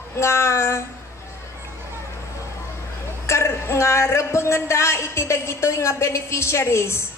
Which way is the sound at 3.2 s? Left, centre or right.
Left.